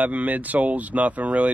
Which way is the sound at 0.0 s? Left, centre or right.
Right.